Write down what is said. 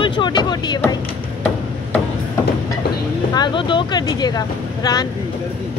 छोटी बोटी है भाई। हाँ वो दो कर दीजिएगा। रान।